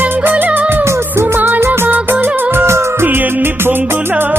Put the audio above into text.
రంగులో సుమాల వాగులో ఎన్ని పొంగులో.